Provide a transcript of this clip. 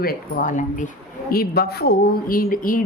పెట్టుకోవాలండి. ఈ బఫ్ ఈ